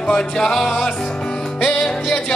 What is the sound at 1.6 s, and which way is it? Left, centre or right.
Music, left.